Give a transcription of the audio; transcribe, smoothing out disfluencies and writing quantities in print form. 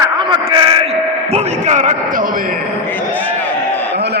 আমাকে ভূমিকা রাখতে হবে। তাহলে।